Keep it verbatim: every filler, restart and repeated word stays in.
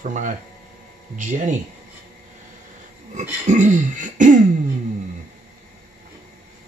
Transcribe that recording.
For my Jenny.